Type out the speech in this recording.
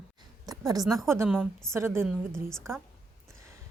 Тепер знаходимо середину відрізка.